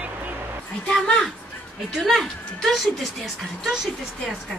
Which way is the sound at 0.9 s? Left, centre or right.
Centre.